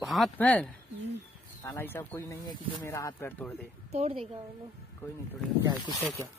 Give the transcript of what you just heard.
हाथ पैर? साला ऐसा कोई नहीं है कि जो मेरा हाथ पैर तोड़ दे। तोड़ देगा वो लोग। कोई नहीं तोड़ेगा। क्या है, कुछ है क्या?